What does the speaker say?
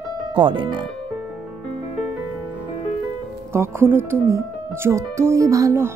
করে না। কখনো তুমি যতই ভালো।